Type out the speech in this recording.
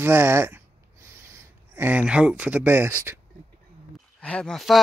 That and hope for the best. I have my